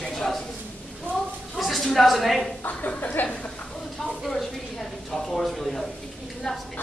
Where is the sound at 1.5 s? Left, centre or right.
Centre.